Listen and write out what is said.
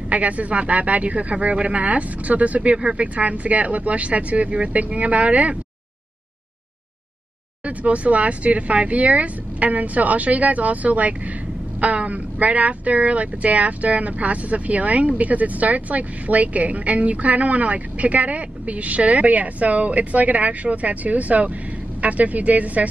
I guess it's not that bad. You could cover it with a mask. So this would be a perfect time to get a lip blush tattoo if you were thinking about it. It's supposed to last 2 to 5 years. And then so I'll show you guys also like right after, like the day after, and the process of healing, because it starts like flaking and you kind of want to like pick at it, but you shouldn't. But yeah, so it's like an actual tattoo. So after a few days it starts